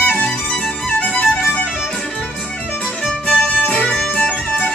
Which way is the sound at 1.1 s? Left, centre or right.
Left.